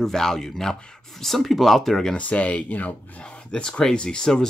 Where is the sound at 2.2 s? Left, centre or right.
Left.